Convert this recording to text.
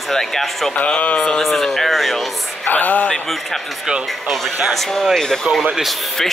To that gastro pub. So this is Ariel's, but they've moved Captain's Grill over here. That's why they've got all like this fish.